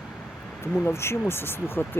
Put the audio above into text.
Тому навчимося слухати.